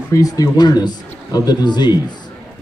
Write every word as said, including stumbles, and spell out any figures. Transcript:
Increase the awareness of the disease.